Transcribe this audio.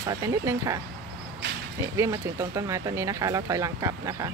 ถอยไปนิดนึงค่ะ นี่วิ่งมาถึงตรงต้นไม้ต้นนี้นะคะ เราถอยหลังกลับนะคะ